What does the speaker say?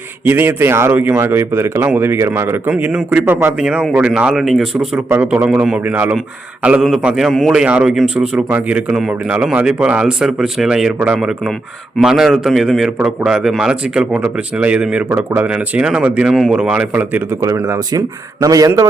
இதயத்தை ஆரோக்கியமாக வைப்பதற்கெல்லாம் உதவிகரமாக இருக்கும். இன்னும் குறிப்பாக பார்த்தீங்கன்னா உங்களுடைய நாளை நீங்கள் சுறுசுறுப்பாக தொடங்கணும் அப்படின்னாலும், அல்லது வந்து பார்த்தீங்கன்னா மூளை ஆரோக்கியம் சுறுசுறுப்பாக இருக்கணும் அப்படின்னாலும், அதே போல் அல்சர் பிரச்சனையெல்லாம் ஏற்படாமல் இருக்கணும், மன அழுத்தம் எதுவும் ஏற்படக்கூடாது, மலச்சிக்கல் போன்ற பிரச்சனைலாம் எதுவும் ஏற்படக்கூடாதுன்னு நினச்சிங்கன்னா நம்ம தினமும் ஒரு வாழைப்பழத்தை எடுத்துக்கொள்ள வேண்டியது அவசியம். நம்ம எந்த